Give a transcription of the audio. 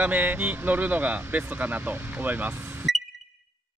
めに乗るのがベストかなと思います。